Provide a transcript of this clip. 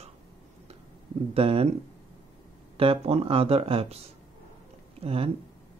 Then tap on other apps and